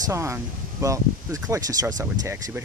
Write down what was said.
Song, well, the collection starts out with Taxi, but